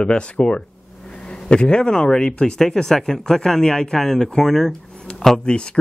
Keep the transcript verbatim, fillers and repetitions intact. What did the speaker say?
The best score. If you haven't already, please take a second, click on the icon in the corner of the screen.